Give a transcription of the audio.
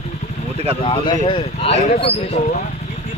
మూతి కదులుతుంది.